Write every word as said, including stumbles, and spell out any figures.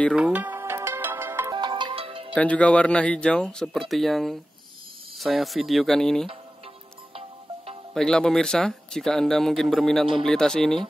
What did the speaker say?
Biru dan juga warna hijau seperti yang saya videokan ini. Baiklah pemirsa, jika Anda mungkin berminat membeli tas ini,